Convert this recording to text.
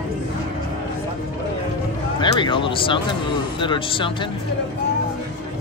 There we go, a little something, a little something.